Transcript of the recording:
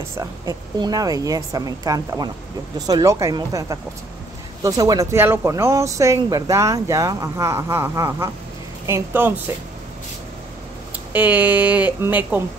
Es una belleza, me encanta. Bueno, yo soy loca y me gustan estas cosas. Entonces, bueno, esto ya lo conocen, ¿verdad? Ya, ajá. Entonces, me compré.